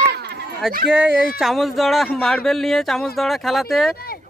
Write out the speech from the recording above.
আজকে এই চামচ দড়া মার্বেল নিয়ে চামচ দড়া খেলাতে।